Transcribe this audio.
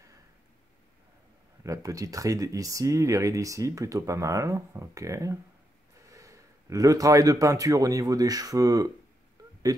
La petite ride ici, les rides ici, plutôt pas mal. Ok. Le travail de peinture au niveau des cheveux est